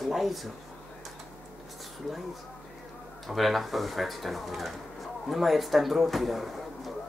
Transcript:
Leise. Das ist zu leise. Aber der Nachbar beschwert sich dann noch wieder. Nimm mal jetzt dein Brot wieder.